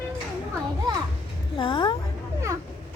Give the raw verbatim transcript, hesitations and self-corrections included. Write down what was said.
หอยด้วย เหรอ น่ะ